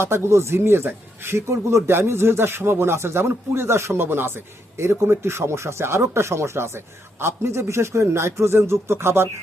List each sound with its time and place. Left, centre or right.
0.0 s speech: right